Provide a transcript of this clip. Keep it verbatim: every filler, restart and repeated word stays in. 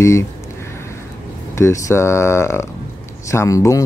Desa Sambung.